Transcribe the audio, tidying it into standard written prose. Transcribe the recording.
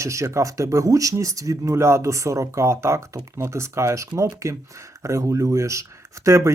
Яка в тебе гучність від 0 до 40, так? Тобто натискаєш кнопки, регулюєш. В тебе